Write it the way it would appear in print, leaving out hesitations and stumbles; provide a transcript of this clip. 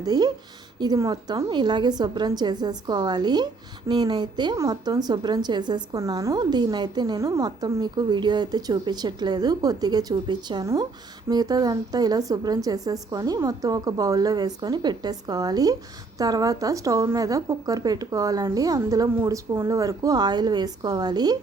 ఇది మొత్తం ఇలాగే శుభ్రం చేసేసుకోవాలి. నేనైతే మొత్తం శుభ్రం చేసేసుకున్నాను. దీనైతే నేను మొత్తం మీకు వీడియో అయితే చూపించట్లేదు, కొద్దిగా చూపించాను. మిగతాదంతా ఇలా శుభ్రం చేసేసుకొని మొత్తం ఒక బౌల్లో వేసుకొని పెట్టేసుకోవాలి. తర్వాత స్టవ్ మీద కుక్కర్ పెట్టుకోవాలండి. అందులో 3 స్పూన్ల వరకు ఆయిల్ వేసుకోవాలి.